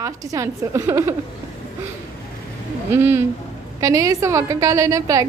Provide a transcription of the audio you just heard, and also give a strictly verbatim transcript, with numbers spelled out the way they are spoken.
Last chance. కనీసం ఒక్క కాలైనా practice.